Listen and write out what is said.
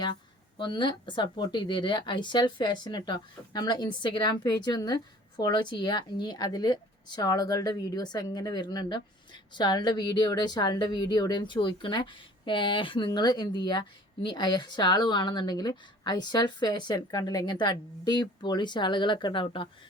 ഒന്ന് സപ്പോർട്ട് ചെയ്ത് തരിക. ഐഷാൽ ഫാഷൻ കേട്ടോ. നമ്മളെ ഇൻസ്റ്റഗ്രാം പേജ് ഒന്ന് ഫോളോ ചെയ്യുക. ഇനി അതിൽ ഷാളുകളുടെ വീഡിയോസ് എങ്ങനെ വരുന്നുണ്ട്. ഷാളിന്റെ വീഡിയോ എവിടെ, ഷാളിന്റെ വീഡിയോ എവിടെയെന്ന് ചോദിക്കണേ. നിങ്ങൾ എന്ത് ചെയ്യുക, ഇനി ഷാള് വേണമെന്നുണ്ടെങ്കിൽ ഐഷാൽ ഫാഷൻ കണ്ടില്ലേ, ഇങ്ങനത്തെ അടിപൊളി ഷാളുകളൊക്കെ ഉണ്ടാവും കേട്ടോ.